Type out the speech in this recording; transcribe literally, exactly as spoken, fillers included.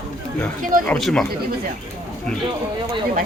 야, 흰 옷 입으신 앞치마. 분들 입으세요. 음.